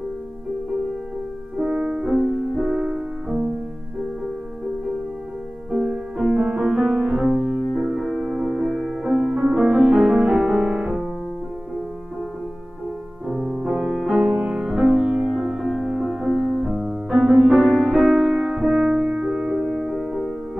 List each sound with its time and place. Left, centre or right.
1.6 s music: centre
2.7 s music: centre
5.7 s music: centre
13.6 s music: centre